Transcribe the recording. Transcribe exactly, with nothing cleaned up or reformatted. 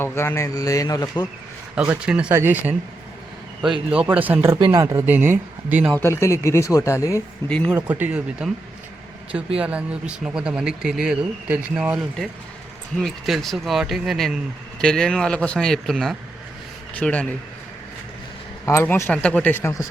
అవగాహన లేని వాళ్ళకు ఒక చిన్న సజెషన్. లోపల సెంటర్ పిన్ అంటారు దీన్ని. దీని అవతలకి వెళ్ళి గిరీస్ కొట్టాలి. దీన్ని కూడా కొట్టి చూపిద్దాం. చూపించాలని చూపిస్తున్నా, కొంతమందికి తెలియదు. తెలిసిన వాళ్ళు ఉంటే మీకు తెలుసు కాబట్టి ఇంకా నేను తెలియని వాళ్ళ కోసమే చెప్తున్నా. చూడండి, ఆల్మోస్ట్ అంతా కొట్టేసిన.